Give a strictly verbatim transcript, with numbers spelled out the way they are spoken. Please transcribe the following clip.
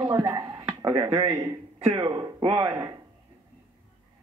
Below that. Okay. Three, two, one.